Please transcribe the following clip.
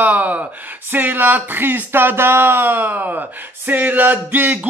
C'est la tristada, c'est la dégoût.